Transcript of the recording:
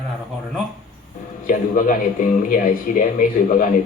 အဲ့ဒါတော့ဟုတ်တယ်နော်။ ရန်သူဘက်ကနေသင်ယူမိတာရှိတယ်၊ မိတ်ဆွေဘက်ကနေ။